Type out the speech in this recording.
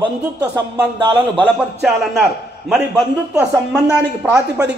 బంధుత్వ సంబంధాలను బలపరచాలన్నారు. మరి బంధుత్వ సంబంధానికి ప్రాతిపదిక